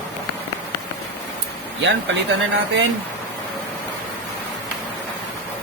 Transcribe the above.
Yan, palitan na natin.